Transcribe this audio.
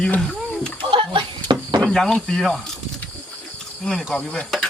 มันยางลงสีเนาะ มันนี่กรอบอยู่เว้ย